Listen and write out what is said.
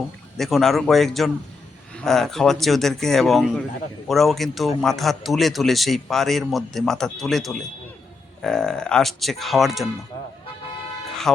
দেখুন আরও কয়েকজন খাওয়াচ্ছে ওদেরকে এবং ওরাও কিন্তু মাথা তুলে তুলে সেই পাড়ের মধ্যে মাথা তুলে তুলে আসছে খাওয়ার জন্য।